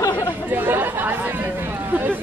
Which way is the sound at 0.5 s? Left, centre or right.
Right.